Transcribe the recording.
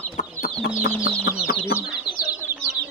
बापरे.